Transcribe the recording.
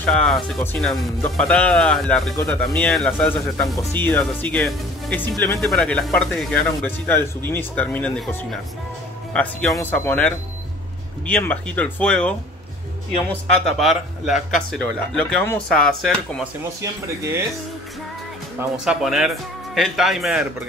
Ya se cocinan dos patadas, la ricota también, las salsas ya están cocidas, así que es simplemente para que las partes que quedaron gruesitas del zucchini se terminen de cocinar. Así que vamos a poner bien bajito el fuego y vamos a tapar la cacerola. Lo que vamos a hacer, como hacemos siempre, que es, vamos a poner el timer, porque